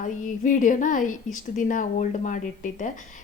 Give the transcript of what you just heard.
ಈ ವಿಡಿಯೋನ ಇಷ್ಟು ದಿನ ಹೋಲ್ಡ್ ಮಾಡಿಟ್ಟಿದ್ದೆ.